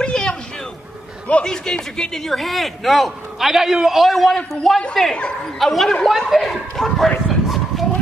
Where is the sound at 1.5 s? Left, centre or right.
Centre.